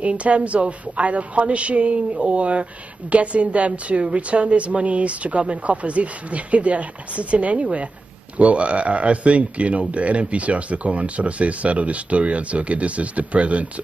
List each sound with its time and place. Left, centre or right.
0.0 s speech: right